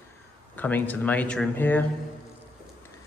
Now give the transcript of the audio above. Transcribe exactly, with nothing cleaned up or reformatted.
Coming to the maid's room here.